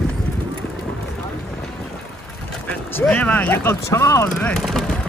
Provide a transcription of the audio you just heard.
Chiqmayman, yiqilib tushaman hozir.